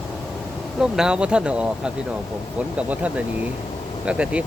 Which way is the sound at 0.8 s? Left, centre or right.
Centre.